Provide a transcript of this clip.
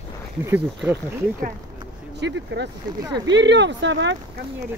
Ну, чипик красной шлейки. Чипик красный шлейки. Все, берем собак. Ко мне.